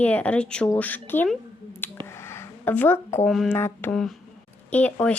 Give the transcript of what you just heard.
Речушки в комнату. І ось.